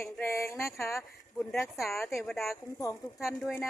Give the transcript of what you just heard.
ข็งแรงนะคะ บุญรักษาเทวดาคุ้มครองทุกท่านด้วยนะ